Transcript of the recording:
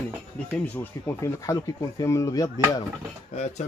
اللي فيهم جوج، كيكون فيهم الكحل وكيكون فيهم الأبيض ديالهم.